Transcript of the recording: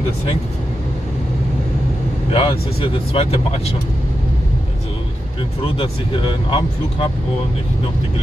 Das hängt. Ja, es ist ja das zweite Mal schon. Also ich bin froh, dass ich einen Abendflug habe und ich noch die